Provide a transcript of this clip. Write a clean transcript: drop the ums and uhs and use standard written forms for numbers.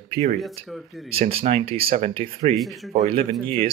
Period. Since 1973, for 11 years,